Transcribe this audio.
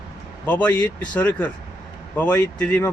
Baba Yiğit bir sarıkır. Baba Yiğit dediğime